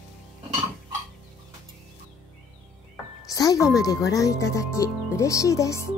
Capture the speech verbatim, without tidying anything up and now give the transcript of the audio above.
最後までご覧いただき嬉しいです。